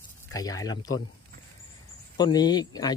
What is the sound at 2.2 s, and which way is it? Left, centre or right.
Speech, centre.